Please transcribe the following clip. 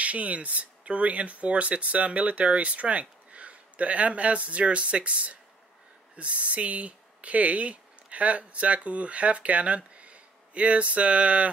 Machines to reinforce its military strength. The MS-06CK Zaku half cannon is